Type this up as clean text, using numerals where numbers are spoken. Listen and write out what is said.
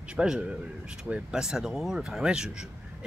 Je sais pas, je trouvais pas ça drôle. Enfin ouais,